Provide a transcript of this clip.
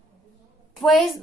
Pues.